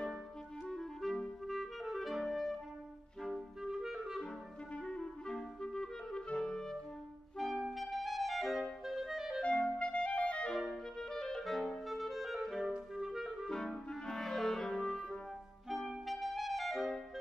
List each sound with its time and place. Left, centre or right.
0.7 s clarinet: centre
3.2 s music: centre
3.6 s clarinet: centre
4.7 s clarinet: left
5.6 s clarinet: centre
6.3 s music: centre
7.3 s clarinet: centre
9.4 s clarinet: left
10.5 s clarinet: centre
14.1 s clarinet: centre
15.9 s clarinet: centre